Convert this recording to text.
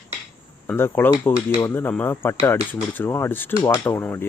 அந்த குளவு பகுதியை வந்து நம்ம பட்டை அடித்து முடிச்சிருவோம். அடிச்சுட்டு வாட்டை ஊன வேண்டியது.